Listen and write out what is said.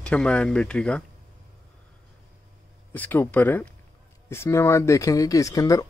Lithium ion battery का इसके ऊपर है। इसमें हम आज देखेंगे कि इसके अंदर